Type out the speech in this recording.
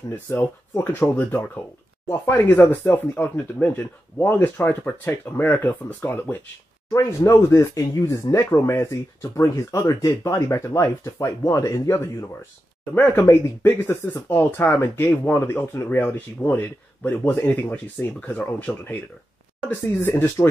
Alternate self for control of the Darkhold. While fighting his other self in the alternate dimension, Wong is trying to protect America from the Scarlet Witch. Strange knows this and uses necromancy to bring his other dead body back to life to fight Wanda in the other universe. America made the biggest assist of all time and gave Wanda the alternate reality she wanted, but it wasn't anything like she's seen because her own children hated her. Wanda sees this and destroys